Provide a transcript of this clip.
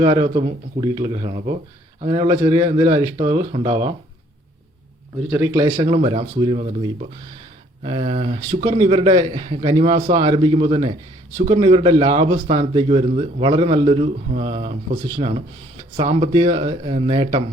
കാരകത്വം കൂടിയിട്ടുള്ള ഗ്രഹമാണ്. അപ്പോൾ അങ്ങനെയുള്ള ചെറിയ എന്തെങ്കിലും അരിഷ്ടതകൾ ഉണ്ടാവാം, ഒരു ചെറിയ ക്ലേശങ്ങളും വരാം സൂര്യൻ വന്നിട്ട്. ഇപ്പോൾ ശുക്രൻ ഇവരുടെ കന്നിമാസം ആരംഭിക്കുമ്പോൾ തന്നെ ശുക്രൻ ഇവരുടെ ലാഭസ്ഥാനത്തേക്ക് വരുന്നത് വളരെ നല്ലൊരു പൊസിഷനാണ്. സാമ്പത്തിക നേട്ടം.